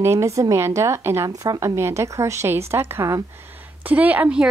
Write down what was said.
Name is Amanda and I'm from amandacrochets.com. Today I'm here